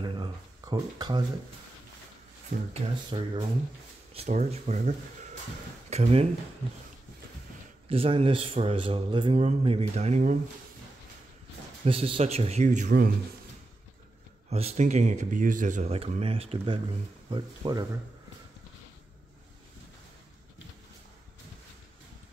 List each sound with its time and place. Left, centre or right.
0.0 s a sound: centre
2.7 s a man's voice: right
7.9 s a man's voice: right
11.8 s a man's voice: right
14.5 s a man's voice: right